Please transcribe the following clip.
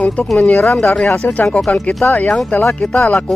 Untuk menyiram dari hasil cangkokan kita yang telah kita lakukan.